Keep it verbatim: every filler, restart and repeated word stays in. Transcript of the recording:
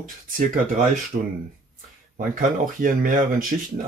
Circa drei Stunden. Man kann auch hier in mehreren Schichten